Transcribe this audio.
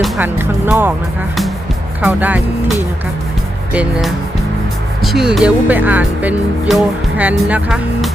ภัณฑ์ข้างนอกนะคะ เข้าได้ทุกที่นะคะ เป็น ชื่อเยวุไปอ่านเป็นโยแฮนนะคะ